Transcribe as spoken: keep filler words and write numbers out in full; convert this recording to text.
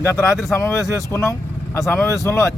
గత రాత్రి సమావేశం వేసుకున్నాం. ఆ సమావేశంలో.